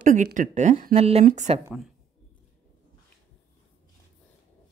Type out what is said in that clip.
ഇട്ടിട്ട് നല്ല മിക്സ് ആക്കണം.